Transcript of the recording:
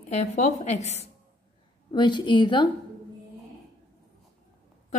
F of x, which is a